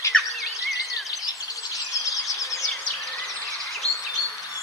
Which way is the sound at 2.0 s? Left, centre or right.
Left.